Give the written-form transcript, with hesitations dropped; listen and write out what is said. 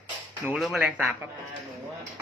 หนูหรือแมลงสาบครับ หนูอะ